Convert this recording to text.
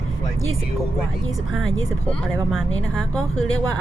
20 กว่าๆ25 26 อะไรประมาณนี้นะคะ ก็คือเรียกว่า